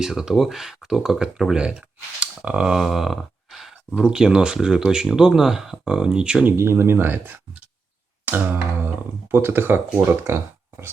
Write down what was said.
От того, кто как отправляет. В руке нож лежит очень удобно, ничего нигде не наминает. По ТТХ коротко.